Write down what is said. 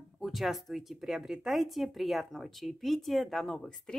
Участвуйте, приобретайте. Приятного чаепития. До новых встреч.